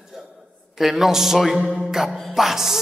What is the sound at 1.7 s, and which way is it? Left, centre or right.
Music, centre.